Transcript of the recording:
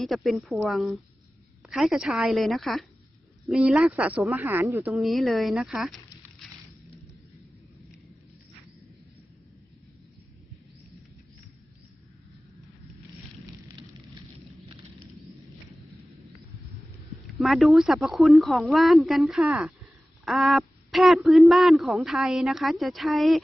จะเป็นพวง คล้ายกระชายเลยนะคะ มีรากสะสมอาหารอยู่ตรงนี้เลยนะคะ มาดูสรรพคุณของว่านกันค่ะ แพทย์พื้นบ้านของไทยนะคะจะใช้